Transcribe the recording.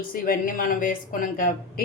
ఇవన్నీ మనం వేసుకున్నాం కాబట్టి.